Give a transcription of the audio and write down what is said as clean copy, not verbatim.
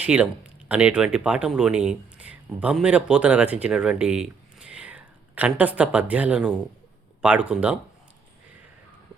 శీలం అనేటువంటి పాఠంలోని బమ్మెర పోతన రచించినటువంటి కంఠస్థ పద్యాలను పాడుకుందాం.